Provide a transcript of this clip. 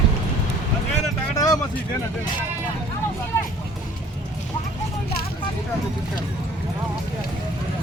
টাকাটা মাসি দেনা।